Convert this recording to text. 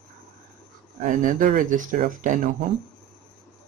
Another resistor of 10 ohm.